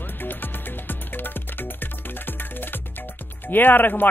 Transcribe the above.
AR Rahman.